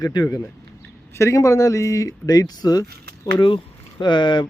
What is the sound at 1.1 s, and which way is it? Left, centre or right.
Speech, left.